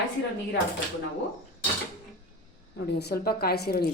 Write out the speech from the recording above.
ಕಾಯಿಸಿರೋ ನೀರು ಹಾಕಬೇಕು ನಾವು. ನೋಡಿ, ಸ್ವಲ್ಪ ಕಾಯಿಸಿರೋ ನೀರು.